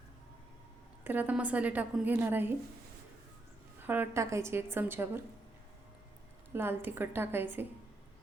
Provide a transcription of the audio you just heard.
तर आता मसाले टाकून घेणार आहे. हळद टाकायची 1 चमच्याभर, लाल तिखट टाकायचे.